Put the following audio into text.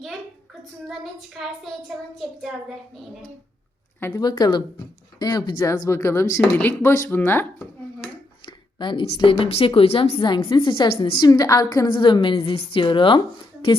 Bugün kutumda ne çıkarsa challenge yapacağız Defne ile. Hadi bakalım. Ne yapacağız bakalım. Şimdilik boş bunlar. Ben içlerine bir şey koyacağım. Siz hangisini seçersiniz? Şimdi arkanızı dönmenizi istiyorum.